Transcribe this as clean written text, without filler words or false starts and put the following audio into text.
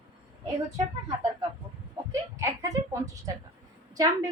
এই হচ্ছে আপনার হাতার কাপড়। ওকে, 1050 টাকা। জাম।